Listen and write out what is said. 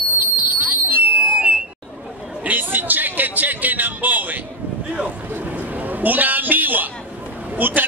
Lisicheke cheke na Mbowe. Unaambiwa.